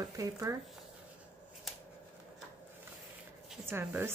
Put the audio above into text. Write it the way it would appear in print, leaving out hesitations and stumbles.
Paper. It's on both